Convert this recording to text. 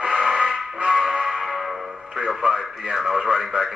3:05 p.m. I was riding back.